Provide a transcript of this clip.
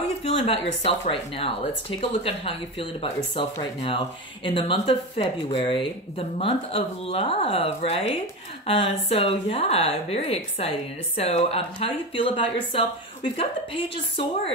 How are you feeling about yourself right now? Let's take a look on how you're feeling about yourself right now in the month of February, the month of love, right? So yeah, very exciting. So how do you feel about yourself? We've got the Page of Swords.